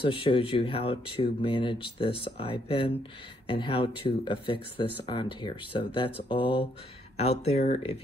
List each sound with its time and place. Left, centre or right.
0.0 s speech: centre